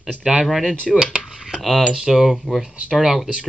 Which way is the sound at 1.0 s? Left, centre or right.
Centre.